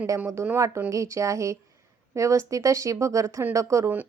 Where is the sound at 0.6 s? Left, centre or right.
Right.